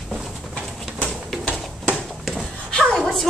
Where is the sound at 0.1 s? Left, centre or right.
Centre.